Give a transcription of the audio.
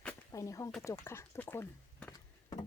ไปในห้องกระจกค่ะ ทุกคน